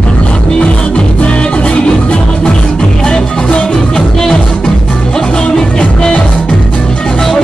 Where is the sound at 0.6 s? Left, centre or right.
Left.